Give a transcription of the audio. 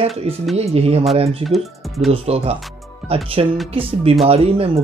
तो इसलिए यही हमारा MCQ दुरुस्त होगा। अच्छन किस बीमारी में?